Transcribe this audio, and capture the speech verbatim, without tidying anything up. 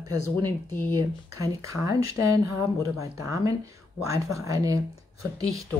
Personen, die keine kahlen Stellen haben oder bei Damen, wo einfach eine Verdichtung